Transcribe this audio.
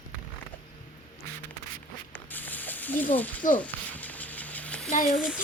네가 없어. 나 여기.